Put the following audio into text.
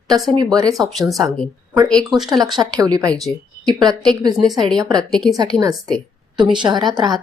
तसे मी बरेच ऑप्शन सांगेन, पण एक गोष्ट लक्षात ठेवली पाहिजे की प्रत्येक बिझनेस आयडिया प्रत्येकीसाठी नसते. तुम्ही शहरात राहत.